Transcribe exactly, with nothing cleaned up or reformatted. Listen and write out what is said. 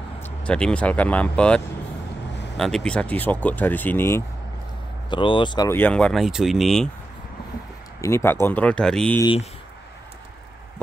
Jadi misalkan mampet, nanti bisa disogok dari sini. Terus kalau yang warna hijau ini, ini bak kontrol dari.